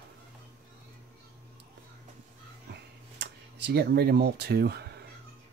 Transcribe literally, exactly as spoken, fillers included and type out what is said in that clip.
Is he getting ready to molt too?